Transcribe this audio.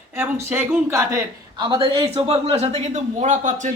এবং সেগুন কাঠের আমাদের এই সোফাগুলোর সাথে কিন্তু মোড়া পাচ্ছেন।